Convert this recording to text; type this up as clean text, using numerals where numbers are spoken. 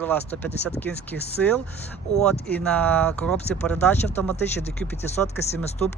150 кінських сил. От, і на коробці передач автоматичній DQ 500 7.